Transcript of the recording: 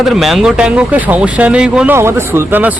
আমাদের ম্যাঙ্গো ট্যাঙ্গোকে সমস্যা নেই কোনো, আমাদের সুলতানা।